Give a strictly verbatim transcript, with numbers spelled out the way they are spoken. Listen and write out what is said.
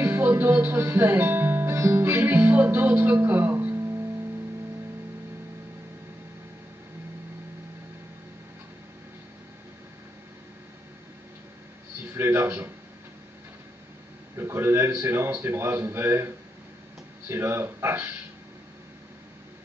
Faut d'autres fers, il lui faut d'autres corps. Sifflet d'argent. Le colonel s'élance les bras ouverts, c'est l'heure H.